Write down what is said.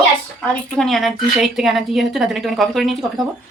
আর একটুখানি এনার্জি, সেই থেকে এনার্জি ইয়ে হচ্ছে, তার জন্য একটুখানি কফি করে নিয়েছি, কফি খাবো।